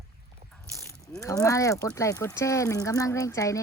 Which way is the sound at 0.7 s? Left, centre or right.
Centre.